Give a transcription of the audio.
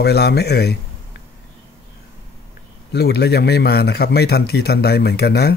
เวลาไม่เอ่ย รูดแล้วยังไม่มานะครับไม่ทันทีทันใดเหมือนกันนะ